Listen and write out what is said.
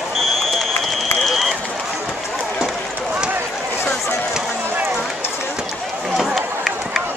So is that the one you talked to?